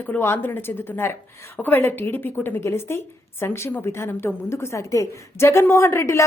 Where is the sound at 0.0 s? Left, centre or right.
Left.